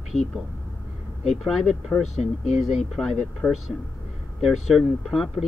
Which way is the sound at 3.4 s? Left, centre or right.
Centre.